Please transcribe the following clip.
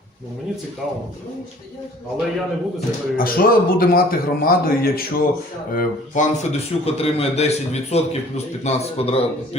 Ну, мені цікаво. Але я не буду це перевіряти. А що буде мати громада, якщо пан Федосюк отримує 10% плюс 15 квадрат,